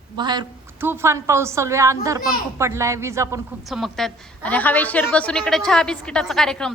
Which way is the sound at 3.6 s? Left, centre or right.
Centre.